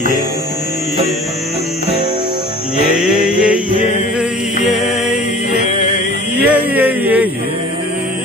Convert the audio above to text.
Yeah.